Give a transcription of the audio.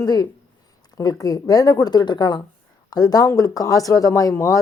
உங்களுக்கு வேதனை கொடுத்துக்கிட்டு இருக்கலாம். அதுதான் உங்களுக்கு ஆசீர்வாதமாய் மாறும்.